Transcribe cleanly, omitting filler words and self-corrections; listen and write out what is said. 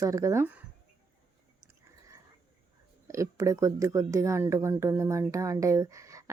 కదా, ఇప్పుడే కొద్ది కొద్దిగా అంటుకుంటుంది మంట. అంటే.